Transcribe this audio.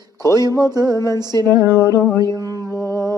Koymadı menzile varayım.